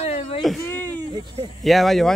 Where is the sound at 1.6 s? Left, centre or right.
Centre.